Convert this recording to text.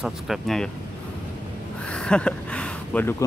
Subscribe-nya ya. Buat dukung.